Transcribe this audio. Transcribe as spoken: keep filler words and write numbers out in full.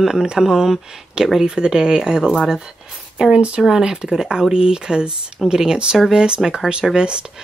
I'm gonna come home, get ready for the day. I have a lot of errands to run. I have to go to Audi because I'm getting it serviced, my car serviced.